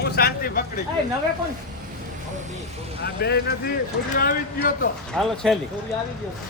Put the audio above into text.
હું શાંતિ પકડી. નવે કોણ? આ બે નથી, સૂર્ય આવી જ ગયો તો. હાલો, છેલ્લી. સૂર્ય આવી ગયો.